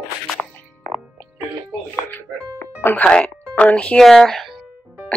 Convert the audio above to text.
Okay, on here,